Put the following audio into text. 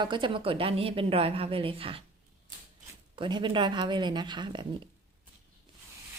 เราก็จะมากดด้านนี้ให้เป็นรอยพับไปเลยค่ะ กดให้เป็นรอยพับไปเลยนะคะ แบบนี้